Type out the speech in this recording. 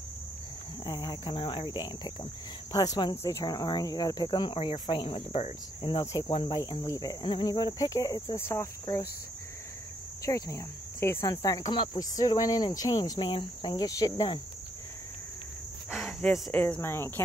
I come out every day and pick them. Plus, once they turn orange, you gotta pick them or you're fighting with the birds. And they'll take one bite and leave it. And then when you go to pick it, it's a soft, gross cherry tomato. See, the sun's starting to come up. We should have went in and changed, man, so I can get shit done. This is my